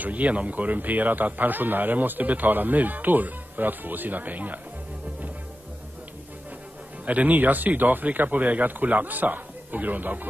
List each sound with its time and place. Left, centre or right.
0.0 s a man's voice: right
7.1 s a man's voice: right